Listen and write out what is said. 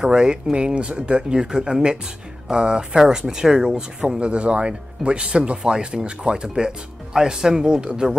Array means that you could omit ferrous materials from the design, which simplifies things quite a bit. I assembled the